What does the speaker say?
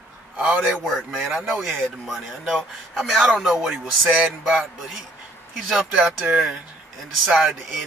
All that work, man. I know he had the money. I mean, I don't know what he was saddened about, but he jumped out there and decided to end.